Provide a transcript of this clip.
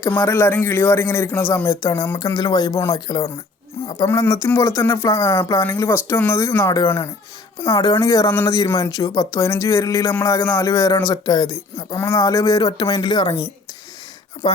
ചെക്കന്മാരെല്ലാവരും കിളിവാരി ഇങ്ങനെ ഇരിക്കുന്ന സമയത്താണ് നമുക്ക് എന്തെങ്കിലും വൈബ് ഓണാക്കിയാലോ പറഞ്ഞത്. അപ്പം നമ്മൾ എന്നത്തെയും പോലെ തന്നെ പ്ലാനിങ്ങിൽ ഫസ്റ്റ് വന്നത് നാടുകാണിയാണ്. അപ്പോൾ നാടുകാണി കയറാൻ തന്നെ തീരുമാനിച്ചു. 10-15 പേരുള്ളിൽ നമ്മളാകെ 4 പേരാണ് സെറ്റായത്. അപ്പോൾ നമ്മൾ 4 പേര് ഒറ്റ മൈൻഡിൽ ഇറങ്ങി. അപ്പോൾ.